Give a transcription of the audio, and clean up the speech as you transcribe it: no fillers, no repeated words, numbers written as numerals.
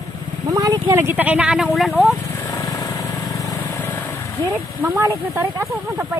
Mamalik na lagi ta kay naa ng ulan oh. Direk mamalik na tarik asa man ta pa.